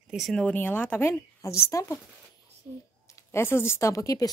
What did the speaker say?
Tem cenourinha lá, tá vendo? As estampas? Sim. Essas estampas aqui, pessoal.